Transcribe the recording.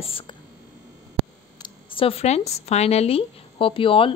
So friends, finally, hope you all